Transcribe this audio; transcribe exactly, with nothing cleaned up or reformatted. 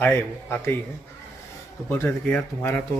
आए, वो आते ही हैं तो बोल रहे थे कि यार तुम्हारा तो।